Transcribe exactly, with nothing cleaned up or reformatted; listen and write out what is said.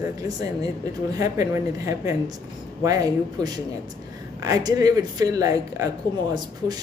Like, listen, it, it will happen when it happens. Why are you pushing it? I didn't even feel like Khumo was pushing.